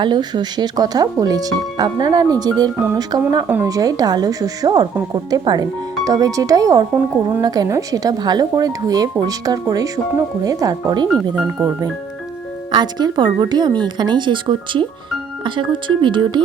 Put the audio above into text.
ও শস্যের কথা বলেছি। আপনারা নিজেদের মনস্কামনা অনুযায়ী ডাল ও শস্য অর্পণ করতে পারেন। তবে যেটাই অর্পণ করুন না কেন সেটা ভালো করে ধুয়ে পরিষ্কার করে শুকনো করে তারপরেই নিবেদন করবেন। আজকের পর্বটি আমি এখানেই শেষ করছি। আশা করছি ভিডিওটি